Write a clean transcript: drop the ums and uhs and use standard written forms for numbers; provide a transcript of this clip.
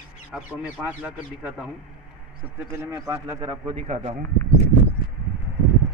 आपको मैं 5 लाकर दिखाता हूँ। सबसे पहले मैं 5 लाकर आपको दिखाता हूँ।